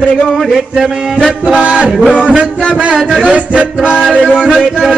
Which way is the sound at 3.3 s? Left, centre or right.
Right.